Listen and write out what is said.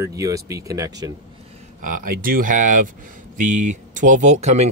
USB connection. I do have the 12 volt coming